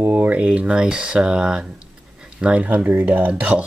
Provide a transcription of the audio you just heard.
For a nice $900.